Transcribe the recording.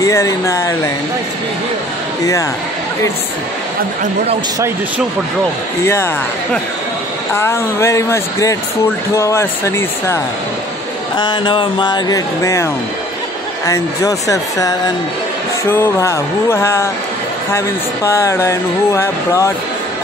Here in Ireland. Nice to be here. Yeah, it's And we're outside the Superdrug. Yeah. I'm very much grateful to our Sunny sir and our Margaret ma'am and Joseph sir and Shobha, who have inspired and who have brought